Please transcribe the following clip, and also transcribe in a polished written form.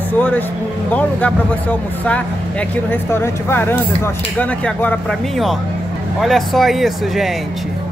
Vassouras, um bom lugar para você almoçar é aqui no restaurante Varandas, ó. Chegando aqui agora para mim, ó. Olha só isso, gente.